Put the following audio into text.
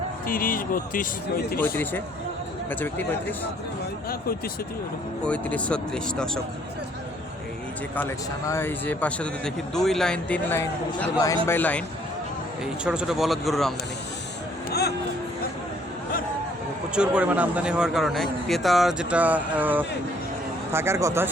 30, 32, 35। 35-এ বেচা বিক্রি? 35? হ্যাঁ, 35, 36 ওরকম। 35, 36। দর্শক, এই যে কালেকশন, এই যে পাশে যদি দেখি দুই লাইন, তিন লাইন, শুধু line by line এই ছোট ছোট বলদ গরুর আমদানি। তবে প্রচুর পরিমাণ আমদানি হওয়ার কারণে ক্রেতার যেটা থাকার কথা।